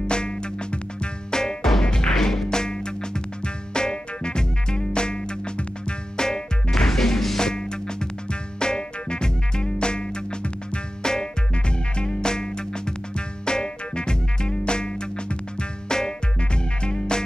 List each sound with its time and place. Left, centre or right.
0.0 s music: left
1.3 s music: left
6.9 s music: centre
7.3 s music: left
13.5 s music: left